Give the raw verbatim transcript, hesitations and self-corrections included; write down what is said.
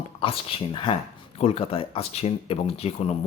আসছেন, হ্যাঁ, কলকাতায় আসছেন এবং যে কোনো।